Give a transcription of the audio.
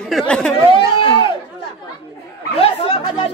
Yesu.